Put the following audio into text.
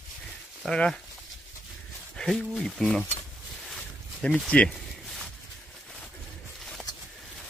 따라가. 아이고, 이쁜 놈. 재밌지?